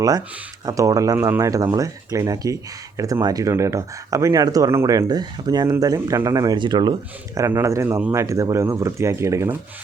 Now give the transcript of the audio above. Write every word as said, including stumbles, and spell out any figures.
ആ തോടെല്ലാം നന്നായിട്ട് നമ്മൾ ക്ലീനാക്കി എടുത്ത് മാറ്റിയിട്ടുണ്ട് കേട്ടോ. അപ്പോൾ ഇനി അടുത്ത ഒരെണ്ണം കൂടെ ഉണ്ട്. അപ്പോൾ ഞാൻ എന്തായാലും രണ്ടെണ്ണം മേടിച്ചിട്ടുള്ളൂ. ആ രണ്ടെണ്ണത്തിനെ നന്നായിട്ട് ഇതേപോലെ ഒന്ന് വൃത്തിയാക്കി എടുക്കണം.